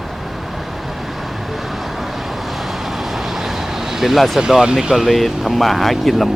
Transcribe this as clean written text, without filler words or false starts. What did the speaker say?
เป็นราษฎรนี่ก็เลยทำมาหากินลำ